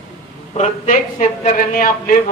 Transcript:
प्रत्येक शेतकऱ्यांनी आपले.